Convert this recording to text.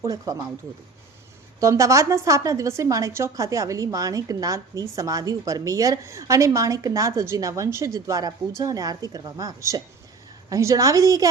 ઓળખવામાં આવતું હતું. તો અમદાવાદના સ્થાપના દિવસે માણેક ચોક ખાતે આવેલી માણેકનાથની સમાધિ ઉપર મેયર અને માણેકનાથજીના વંશજ દ્વારા પૂજા અને આરતી કરવામાં આવે છે. અહીં જણાવી દઈએ કે